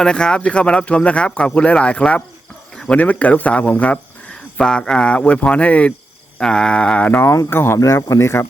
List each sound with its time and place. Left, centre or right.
0.0 s speech: centre
4.6 s speech: centre
6.4 s speech: centre
7.5 s speech: left
7.9 s speech: left